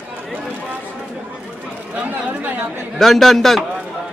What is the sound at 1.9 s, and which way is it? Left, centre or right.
Chatter, right.